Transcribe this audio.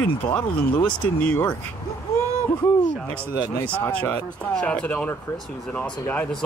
And bottled in Lewiston, New York. Woohoo! Next to that nice hot shot. Shout out to the owner, Chris, who's an awesome guy. This is